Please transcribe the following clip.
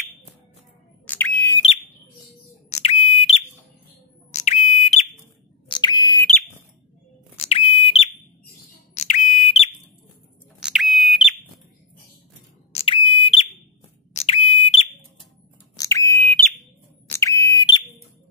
(no speech)